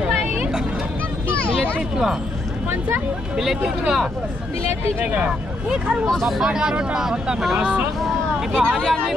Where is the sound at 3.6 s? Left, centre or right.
Centre.